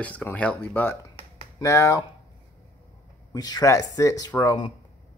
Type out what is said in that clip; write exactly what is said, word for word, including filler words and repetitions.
This is gonna help me, but now we track six from.